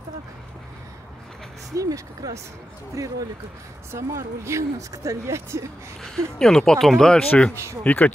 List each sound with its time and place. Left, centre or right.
1.8 s speech: right
3.9 s speech: right
6.0 s speech: centre
7.8 s speech: left